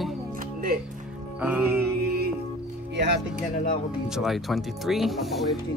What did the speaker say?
Hindi. Ihahatid niya na lang ako dito. July 23.